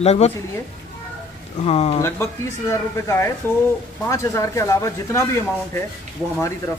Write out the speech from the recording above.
लगभग इसीलिए हाँ, लगभग 30,000 रुपये का है, तो 5,000 के अलावा जितना भी अमाउंट है वो हमारी तरफ।